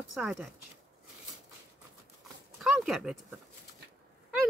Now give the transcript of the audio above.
Outside edge. Can't get rid of them. I